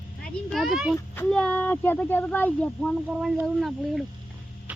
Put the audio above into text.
આજે ફોન અલ્યા કહેતા કહેતા તો આવી ગયા, ફોન કરવાની જરૂર ના પડી. હેડો.